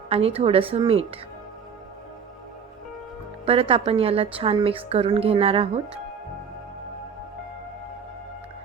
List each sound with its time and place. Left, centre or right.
0.1 s a woman's voice: centre
3.4 s a woman's voice: centre